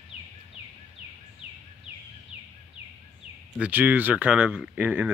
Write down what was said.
The Jews are kind of in the